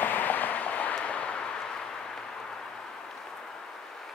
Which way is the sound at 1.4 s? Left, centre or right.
Centre.